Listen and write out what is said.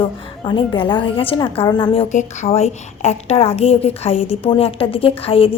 অনেক বেলা হয়ে গেছে না, কারণ আমি ওকে খাওয়াই একটার আগেই ওকে খাইয়ে দিই, 12:45টার দিকে খাইয়ে দিই।